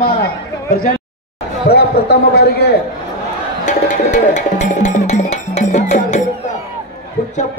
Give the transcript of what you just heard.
Present ಪ್ರಥಮ ಬಾರಿಗೆ ಹುಚ್ಚಪ್ಪ.